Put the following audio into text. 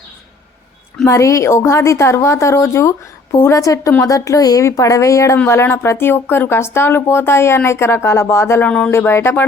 మరి ఉగాది తర్వాత రోజు పూల చెట్టు మొదట్లో ఏవి పడవేయడం వలన ప్రతి ఒక్కరు కష్టాలు పోతాయి, అనేక రకాల బాధల నుండి బయటపడ.